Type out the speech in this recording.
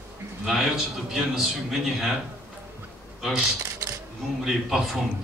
Dhe ajo që të bjen në sy menjëherë është numri i pafund.